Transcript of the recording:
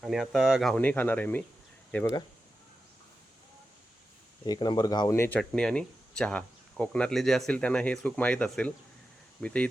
आणि आता घावणे खाणार आहे मी. हे बघा, एक नंबर घावणे, चटणी आणि चहा. कोकणातले जे असेल त्यांना हे सुख माहीत असेल. मी ते.